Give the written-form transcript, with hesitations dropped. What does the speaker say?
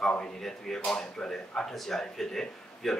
ပါဝင်နေတဲ့သူရဲကောင်းတွေအတွက်လည်းအားတက်စရာတွေဖြစ်တယ်။ ပြီးတော့